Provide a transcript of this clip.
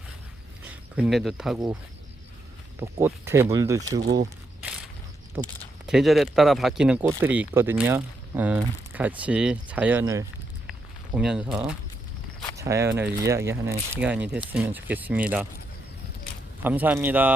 그네도 타고 또 꽃에 물도 주고 또 계절에 따라 바뀌는 꽃들이 있거든요. 같이 자연을 보면서 자연을 이야기하는 시간이 됐으면 좋겠습니다. 감사합니다.